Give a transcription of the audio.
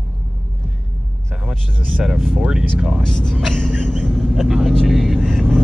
So how much does a set of 40s cost? Not cheap.